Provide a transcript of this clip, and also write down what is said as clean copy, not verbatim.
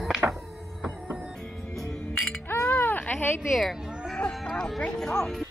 Ah, I hate beer. I'll drink it all.